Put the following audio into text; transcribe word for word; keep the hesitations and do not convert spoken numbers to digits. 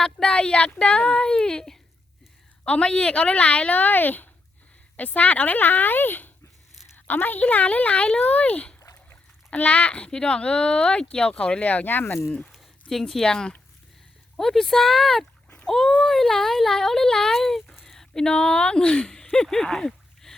ากได้อยากได้ เอามาอีกเอาหลายๆเลย ไอ้ซาดเอาหลายๆเอามาอีหลาหลายๆเลยอันละพี่น้องเอ้ยเกี่ยวเขาแล้วย่ามมันเชียงเชียงๆโอ้ยพี่ซาดโอ้ยหลายหลายเอาหลายๆพี่น้อง